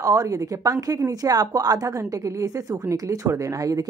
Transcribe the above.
और ये देखिए पंखे के नीचे आपको आधा घंटे के लिए इसे सूखने के लिए छोड़ देना है। ये देखिए।